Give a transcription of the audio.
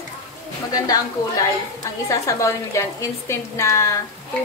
Maganda ang kulay. Ang isasabaw nyo dyan, instant na.